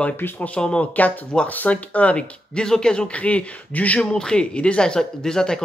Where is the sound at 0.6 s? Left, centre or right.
Centre.